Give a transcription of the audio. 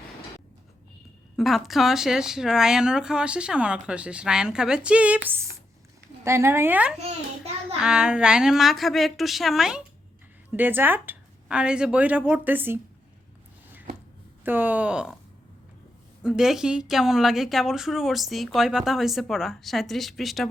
ভাত খাওয়া শেষ, রায়ানেরও খাওয়া শেষ, আমারও খাওয়া শেষ। রায়ান খাবে চিপস, তাই না রায়ান? আর রায়ানের মা খাবে একটু সেমাই ডেজার্ট। আর এই যে বইটা পড়তেছি, তো দেখি কেমন লাগে। কেবল শুরু করছি, কয় পাতা হয়েছে পড়া, 37 পৃষ্ঠা।